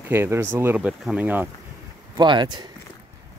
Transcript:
Okay, there's a little bit coming out, but